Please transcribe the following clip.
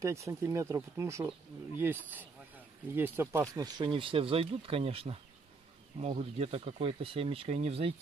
5 сантиметров, потому что есть опасность, что не все взойдут, конечно. Могут где-то какое-то семечко и не взойти.